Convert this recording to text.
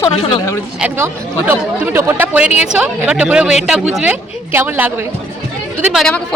শোনো শোনো, একদম তুমি টোপরটা পরে নিয়েছো, এবার টোপরের ওয়েটটা বুঝবে কেমন লাগবে। দুদিন বাদে আমাকে।